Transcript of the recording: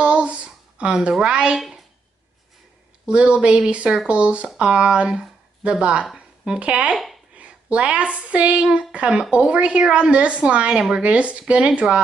On the right, little baby circles on the bottom, okay? Last thing, come over here on this line and we're just gonna draw